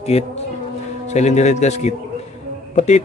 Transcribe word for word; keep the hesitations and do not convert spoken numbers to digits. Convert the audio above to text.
Cylinder head gasket. Pati.